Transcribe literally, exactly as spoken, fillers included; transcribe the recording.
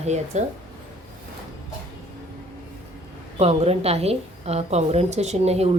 आहे याचं कॉन्ग्रंट आहे. कॉन्ग्रंटचं चिन्ह हे.